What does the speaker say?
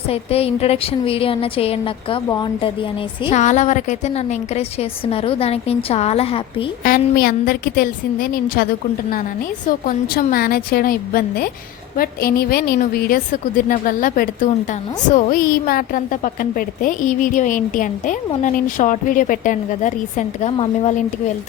అయితే introduction video అన్న చేయండి అక్క, బాగుంటుంది అనేసి చాలా వరకు అయితే నన్ను ఎంకరేజ్ చేస్తున్నారు. దానికి నేను చాలా హ్యాపీ. అండ్ మీ అందరికీ తెలిసిందే నేను చదువుకుంటున్నానని, సో కొంచెం మేనేజ్ చేయడం ఇబ్బందే. బట్ ఎనీవే నేను వీడియోస్ కుదిరినప్పుడల్లా పెడుతూ ఉంటాను. సో ఈ మ్యాటర్ అంతా పక్కన పెడితే ఈ వీడియో ఏంటి అంటే, మొన్న నేను షార్ట్ వీడియో పెట్టాను కదా రీసెంట్గా మమ్మీ వాళ్ళ ఇంటికి వెళ్తూ.